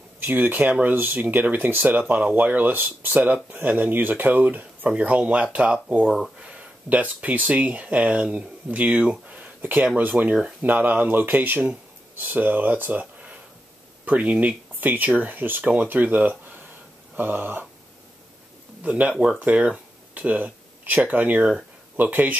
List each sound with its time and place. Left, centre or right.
0.2 s speech: right
8.9 s speech: centre
9.3 s a sound: right
9.9 s speech: right
14.0 s speech: right
18.8 s speech: right
21.4 s speech: right
21.9 s speech: right